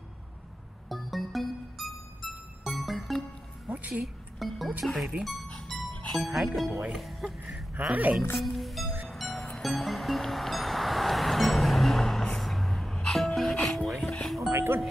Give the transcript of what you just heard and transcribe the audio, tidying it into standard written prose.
Mochi. Mochi, baby. Hi, good boy. Hi. Hi, good boy. Oh my goodness.